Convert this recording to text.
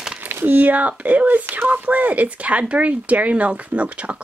Yup, it was chocolate. It's Cadbury Dairy Milk milk chocolate.